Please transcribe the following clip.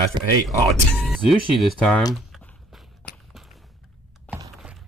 Hey, oh, sushi this time.